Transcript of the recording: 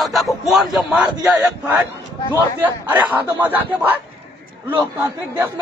लड़का को कौन जो मार दिया एक फाइट जोर से। अरे हाथ मजाक है भाई, लोकतांत्रिक देश में।